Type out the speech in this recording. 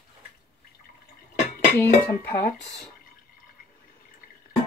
Clean some pots.